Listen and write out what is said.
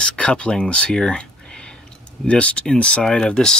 Couplings here, just inside of this.